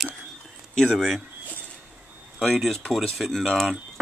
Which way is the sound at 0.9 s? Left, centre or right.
Centre.